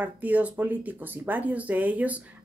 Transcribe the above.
Partidos políticos y varios de ellos.